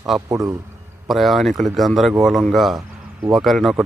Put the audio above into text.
అప్పుడు ప్రయాణికులు గందరగోళంగా ఒకరినొకరు.